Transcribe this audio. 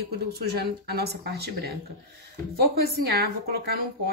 Líquido sujando a nossa parte branca. Vou cozinhar, vou colocar num pote.